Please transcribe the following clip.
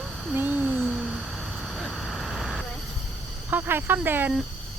นี่ พ่อพายข้ามแดน